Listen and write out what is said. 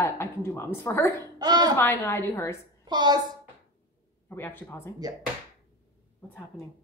I can do mom's for her. She does mine and I do hers. Pause. Are we actually pausing? Yeah. What's happening?